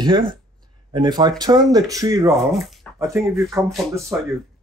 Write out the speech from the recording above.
Here, and if I turn the tree round, I think if you come from this side, you